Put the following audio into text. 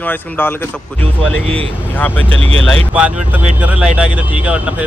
Ice cream डाल के सब कुछ। जूस वाले की यहाँ पे चली गई लाइट, 5 मिनट तक वेट कर रहे हैं, लाइट आ गई तो ठीक है, वरना फिर।